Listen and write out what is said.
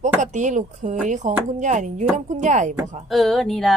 ปกติลูกเขยของคุณยายนี่อยู่นำคุณยายบ่คะ เออ นี่ล่ะ